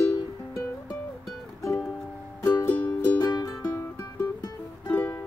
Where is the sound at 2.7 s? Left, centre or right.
Left.